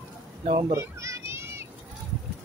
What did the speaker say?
November.